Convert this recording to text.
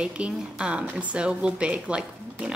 Baking, and so we'll bake like,